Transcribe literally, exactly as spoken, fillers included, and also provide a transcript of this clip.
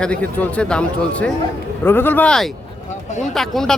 দেখি চলছে, দাম চলছে। রফিকুল ভাই, কোনটা কোনটা?